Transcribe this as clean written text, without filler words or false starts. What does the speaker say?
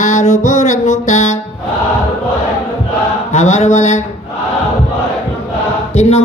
উপর এক নোক্তা। আবার বলেন। 3 নম্বর।